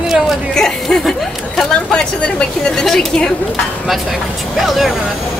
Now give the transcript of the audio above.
Ama diyor. Kalan parçaları makinede çekeyim. Ben şöyle küçük bir alıyorum hemen.